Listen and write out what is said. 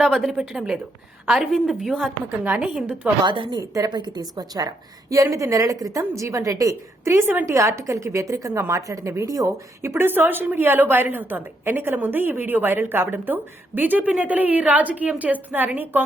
వదిలిపెట్టడం లేదు. అరవింద్ వ్యూహాత్మకంగానే హిందుత్వ వాదాన్ని తెరపైకి తీసుకొచ్చారు. 8 నెలల క్రితం జీవన్ రెడ్డి 370 ఆర్టికల్ కి వ్యతిరేకంగా మాట్లాడిన వీడియో ఇప్పుడు సోషల్ మీడియాలో వైరల్ అవుతోంది. ఎన్నికల ముందు ఈ వీడియో వైరల్ కావడంతో బీజేపీ నేతలే ఈ రాజకీయం చేస్తున్నారని.